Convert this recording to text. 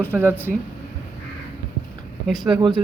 প্রশ্নে যাচ্ছি। নেক্সট দেখো বলছে।